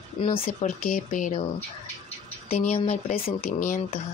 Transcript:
No sé por qué, pero tenía un mal presentimiento.